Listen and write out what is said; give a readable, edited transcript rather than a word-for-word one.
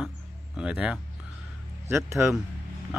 Mọi người thấy không? Rất thơm.